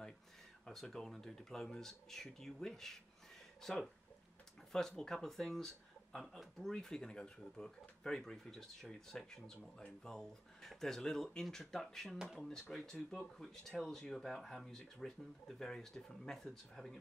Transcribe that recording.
I also go on and do diplomas should you wish. So, first of all, a couple of things. I'm briefly going to go through the book, very briefly, just to show you the sections and what they involve. There's a little introduction on this Grade 2 book which tells you about how music's written, the various different methods of having it